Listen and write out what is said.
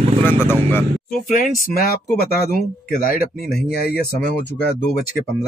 तुरंत बताऊंगा। तो फ्रेंड्स मैं आपको बता दूं कि राइड अपनी नहीं आई है, समय हो चुका है 2:15।